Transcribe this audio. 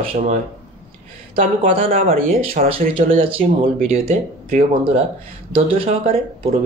সময়। তো আমি কথা না বাড়িয়ে সরাসরি চলে যাচ্ছি মূল ভিডিওতে। প্রিয় বন্ধুরা, ধৈর্য সহকারে পুরো।